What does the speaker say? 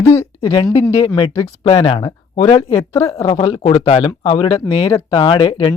ഇത് രണ്ടിന്റെ മെട്രിക്സ് പ്ലാനാണ്. ഒരാൾ എത്ര റഫറൽ കൊടുത്താലും അവരുടെ നേരെ താഴെ.